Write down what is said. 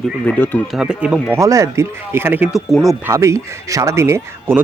Video তুলতে হবে। এবং মহালয়ার দিন এখানে কিন্তু কোনোভাবেই সারাদিনে কোনো